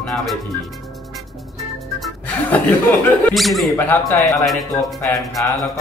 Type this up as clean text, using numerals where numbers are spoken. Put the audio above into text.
หน้าเวที พี่สิริประทับใจอะไรในตัวแฟนคะแล้วก็